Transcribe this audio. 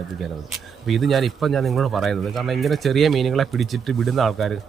എത്തിക്കാറുള്ളത്. അപ്പോൾ ഇത് ഞാൻ നിങ്ങളോട് പറയുന്നത് കാരണം ഇങ്ങനെ ചെറിയ മീനുകളെ പിടിച്ചിട്ട് വിടുന്ന ആൾക്കാർ.